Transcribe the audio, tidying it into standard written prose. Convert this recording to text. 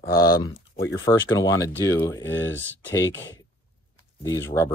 What you're first going to want to do is take these rubber